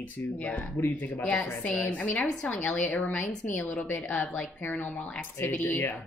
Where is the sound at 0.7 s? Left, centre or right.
Left.